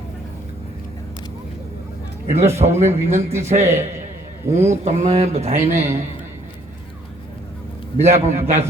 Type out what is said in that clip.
એટલે સૌને વિનંતી છે, હું તમને બધાને બીજા પણ 50.